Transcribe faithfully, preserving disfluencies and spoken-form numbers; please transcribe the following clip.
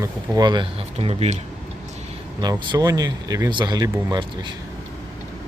Ми купували автомобіль на аукціоні, і він взагалі був мертвий.